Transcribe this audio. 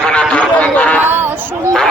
অসংখ্য।